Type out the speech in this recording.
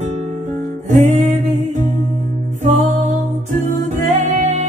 Living for today.